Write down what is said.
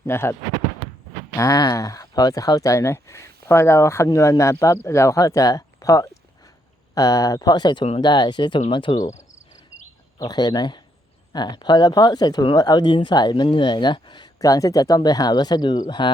นะครับ พอจะเข้าใจไหมพอเราคำนวณมาปั๊บเราก็จะเพาะใส่ถุงได้ซื้อถุงมาถูก โอเคไหม พอเราเพาะใส่ถุงเอาดินใส่มันเหนื่อยนะการที่จะต้องไปหาวัสดุหา